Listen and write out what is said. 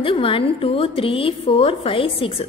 1 2 3 4 5 6.